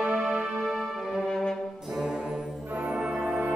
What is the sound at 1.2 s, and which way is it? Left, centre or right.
Brass instrument, centre.